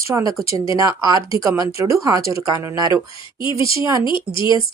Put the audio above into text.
రాష్ట్రాలకు చెందిన ఆర్థిక మంత్రులు హాజరు కానున్నారు. ఈ విషయాన్ని జీఎస్టీ.